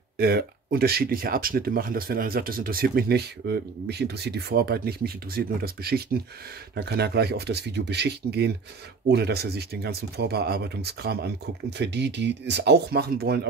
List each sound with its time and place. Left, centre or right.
0.2 s speech: right